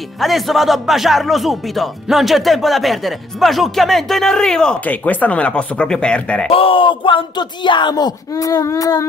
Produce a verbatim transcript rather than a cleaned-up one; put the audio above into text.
Adesso vado a baciarlo subito. Non c'è tempo da perdere. Sbaciucchiamento in arrivo. Ok, questa non me la posso proprio perdere. Oh, quanto ti amo.